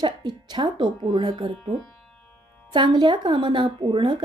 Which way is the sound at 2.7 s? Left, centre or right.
Right.